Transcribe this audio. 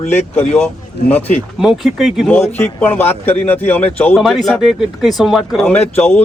ઉલ્લેખ કર્યો નથી. મૌખિક કઈ કીધું? મૌખિક પણ વાત કરી નથી. અમે 14 તમારી સાથે કઈ સંવાદ કર્યો? અમે 14.